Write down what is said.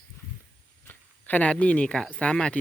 ขนาดนี้นี่ก็สามารถที่